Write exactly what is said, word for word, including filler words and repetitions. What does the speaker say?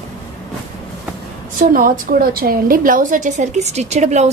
So NATS కూడా వచ్చాయండి. Blouse వచ్చేసరికి స్టిచ్డ్ బ్లౌజ్.